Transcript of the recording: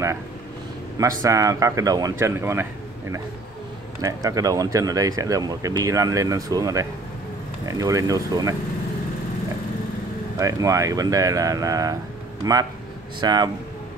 Là massage các cái đầu ngón chân này các bạn này. Đây này. Đấy, các cái đầu ngón chân ở đây sẽ được một cái bi lăn lên lăn xuống ở đây. Đấy, nhô lên nhô xuống này. Đấy, ngoài cái vấn đề là massage.